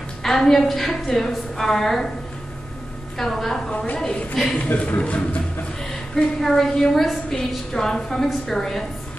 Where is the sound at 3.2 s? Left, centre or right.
Centre.